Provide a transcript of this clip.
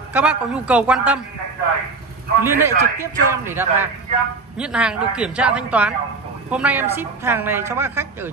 Các bác có nhu cầu quan tâm liên hệ trực tiếp cho em để đặt hàng, nhận hàng được kiểm tra thanh toán. Hôm nay em ship hàng này cho bác khách ở.